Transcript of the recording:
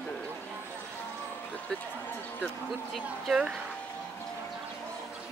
De petites boutiques.